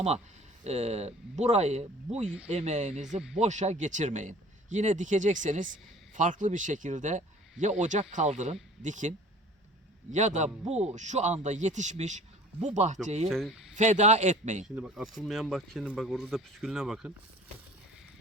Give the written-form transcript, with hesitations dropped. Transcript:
Ama burayı, bu emeğinizi boşa geçirmeyin. Yine dikecekseniz farklı bir şekilde ya ocak kaldırın, dikin ya da bu şu anda yetişmiş bu bahçeyi feda etmeyin. Şimdi bak atılmayan bahçenin bak orada da püskülüne bakın.